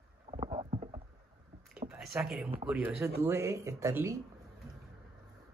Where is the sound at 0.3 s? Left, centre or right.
Right.